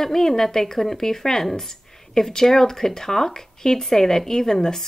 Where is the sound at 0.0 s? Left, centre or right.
Centre.